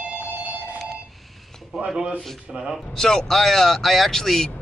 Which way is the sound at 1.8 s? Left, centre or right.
Centre.